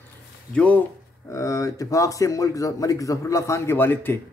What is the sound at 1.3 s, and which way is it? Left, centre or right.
Speech, left.